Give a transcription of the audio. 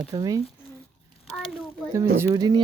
তুমি তুমি ঝুড়ি নিয়ে।